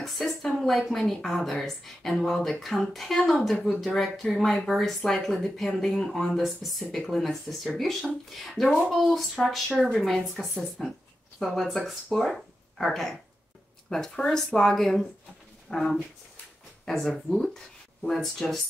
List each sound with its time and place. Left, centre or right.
0.0 s speech: centre
6.3 s speech: centre